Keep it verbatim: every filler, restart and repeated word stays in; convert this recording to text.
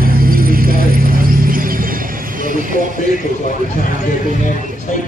Diagrams where we've got vehicles like the Challenger being able to take.